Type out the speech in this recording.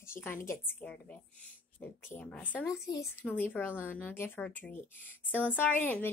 She kind of gets scared of it, the camera. So I'm actually just going to leave her alone. I'll give her a treat. So I'm sorry I didn't video.